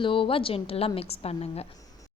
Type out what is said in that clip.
ஸ்லோவாக ஜென்டலாக மிக்ஸ் பண்ணுங்கள்.